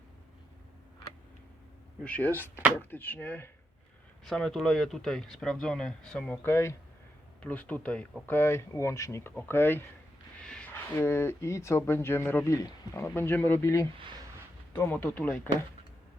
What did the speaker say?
Już jest praktycznie. Same tuleje tutaj sprawdzone są ok. Plus tutaj ok, łącznik ok. I co będziemy robili? Ano będziemy robili tą oto tulejkę.